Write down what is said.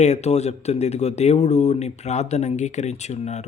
తో చెప్తుంది, ఇదిగో దేవుడు నీ ప్రార్థన అంగీకరించి ఉన్నారు.